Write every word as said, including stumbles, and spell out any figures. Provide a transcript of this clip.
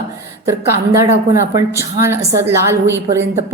तर कांदा टाकून आपण छान असा लाल होईपर्यंत.